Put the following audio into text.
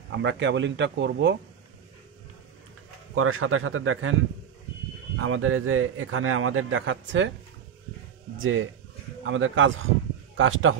আমরা ক্যাবলিংটা করব। করার সাথে সাথে দেখেন আমাদের এই যে এখানে আমাদের দেখাচ্ছে যে আমাদের কাজটা।